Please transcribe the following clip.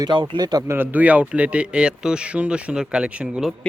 দুইটা আউটলেট, আপনারা দুই আউটলেটে এত সুন্দর সুন্দর কালেকশনগুলো।